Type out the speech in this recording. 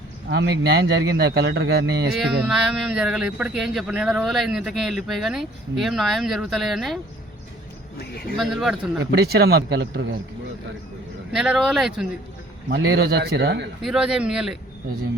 మీకు న్యాయం జరిగిందా కలెక్టర్ గారిని, ఎస్పీ గారిని? ఏం న్యాయం ఏం జరగలేదు. ఇప్పటికి ఏం చెప్పండి, నెల రోజులు అయింది ఇంతకేం వెళ్ళిపోయి, కానీ ఏం న్యాయం జరుగుతలేదని ఇబ్బందులు పడుతున్నా. ఎప్పుడు ఇచ్చారమ్మా కలెక్టర్ గారికి? నెల రోజులు అవుతుంది. మళ్ళీ ఈ రోజు వచ్చిరా? ఈ రోజు ఏం ఇయ్యలే. రోజు.